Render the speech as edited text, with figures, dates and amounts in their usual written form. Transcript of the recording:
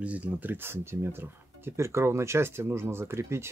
Приблизительно 30 сантиметров. Теперь к ровной части нужно закрепить.